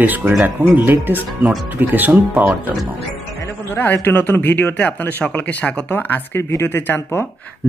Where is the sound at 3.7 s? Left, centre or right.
Left.